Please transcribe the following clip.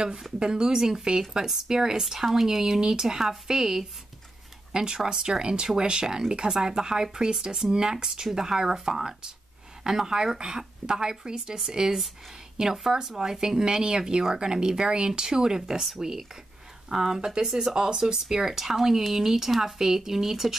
Have been losing faith, but Spirit is telling you you need to have faith and trust your intuition, because I have the High Priestess next to the Hierophant. And the High Priestess is, you know, first of all, I think many of you are going to be very intuitive this week. But this is also Spirit telling you you need to have faith. You need to